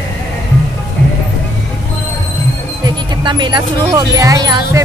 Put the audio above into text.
देखिए कितना मेला शुरू हो गया है यहाँ से।